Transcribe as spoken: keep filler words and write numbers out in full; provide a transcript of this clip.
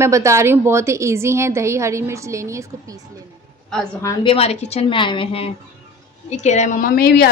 मैं बता रही हूँ बहुत ही ईजी है। दही हरी मिर्च लेनी है, इसको पीस लेना है। अजहान भी हमारे किचन में आए हुए हैं, ये कह रहा है मम्मा मैं भी।